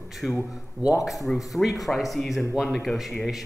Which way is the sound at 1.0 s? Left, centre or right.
Centre.